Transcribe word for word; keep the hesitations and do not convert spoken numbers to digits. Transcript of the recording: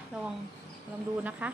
ลองลองดูนะคะ